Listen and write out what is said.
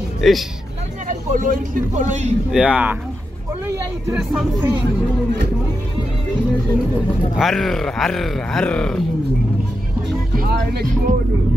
Ish. Yeah. Koloi ya e dire something. Arr, arr, arr.